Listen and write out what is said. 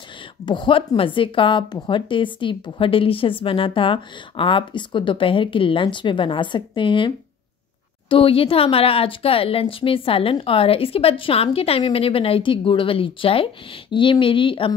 बहुत मज़े का, बहुत टेस्टी, बहुत डिलीशियस बना था। आप इसको दोपहर के लंच में बना सकते हैं। तो ये था हमारा आज का लंच में सालन। और इसके बाद शाम के टाइम में मैंने बनाई थी गुड़ वाली चाय। ये मेरी